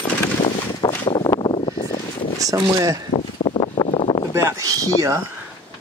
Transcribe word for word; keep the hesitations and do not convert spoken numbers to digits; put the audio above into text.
Somewhere about here.